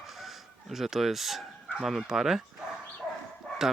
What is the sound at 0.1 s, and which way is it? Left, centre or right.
Speech, centre.